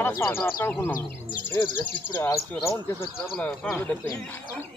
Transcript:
అనుకున్నాము. లేదు, జస్ట్ ఇప్పుడు రౌండ్ చేసి వచ్చే లోపల ఫుల్ డెప్త్ అయింది.